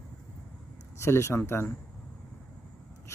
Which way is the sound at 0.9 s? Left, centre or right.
Left.